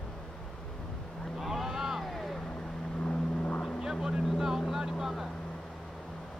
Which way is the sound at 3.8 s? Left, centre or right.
Centre.